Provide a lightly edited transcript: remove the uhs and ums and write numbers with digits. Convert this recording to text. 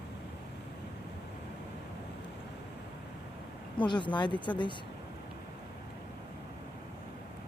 Може, знайдеться десь.